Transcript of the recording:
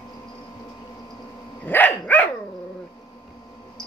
(no speech)